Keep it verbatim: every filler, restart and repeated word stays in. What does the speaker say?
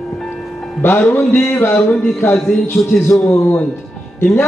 Barundi, Barundi kazi, inshuti z'Uburundi.